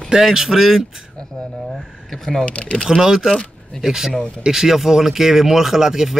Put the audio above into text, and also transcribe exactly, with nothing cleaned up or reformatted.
Thanks, vriend. Graag gedaan, ouwe. Ik heb genoten. Je hebt genoten? Ik heb genoten. Ik zie jou volgende keer weer. Morgen laat ik even